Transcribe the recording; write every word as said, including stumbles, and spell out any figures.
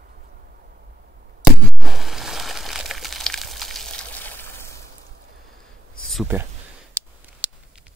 Супер.